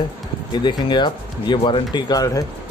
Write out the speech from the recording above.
ये देखेंगे आप, ये वारंटी कार्ड है।